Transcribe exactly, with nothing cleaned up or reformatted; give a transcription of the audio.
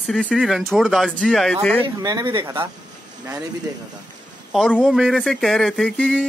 श्री श्री रणछोड़ दास जी आए थे। हाँ मैंने भी देखा था मैंने भी देखा था और वो मेरे से कह रहे थे कि।